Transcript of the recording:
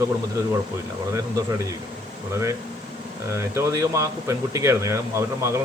കുടുംബത്തിലൊരു കുഴപ്പമില്ല, വളരെ സന്തോഷമായിട്ട് ജീവിക്കുന്നു. വളരെ ഏറ്റവും അധികം ആ പെൺകുട്ടിക്കായിരുന്നു. കാരണം അവരുടെ മകൾ.